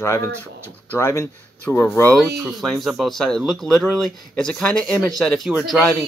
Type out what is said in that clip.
Driving through a road, through flames on both sides. It looked literally, it's a kind of image that if you were driving